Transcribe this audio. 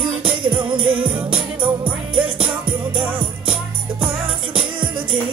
You digging on me. Let's talk about the possibility.